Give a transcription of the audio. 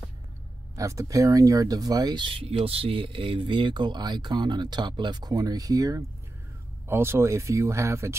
After pairing your device, you'll see a vehicle icon on the top left corner here. Also, if you have a